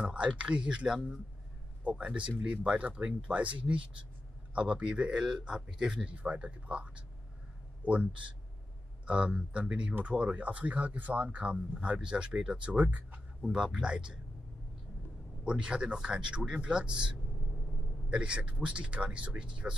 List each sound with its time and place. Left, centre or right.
0.0 s speech: right
1.9 s speech: right
6.0 s speech: right
11.5 s speech: right
13.4 s speech: centre
15.6 s speech: centre
18.1 s speech: right